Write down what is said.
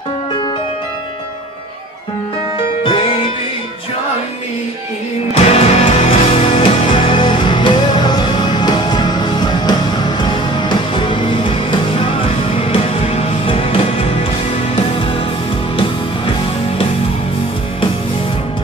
Baby, join me in.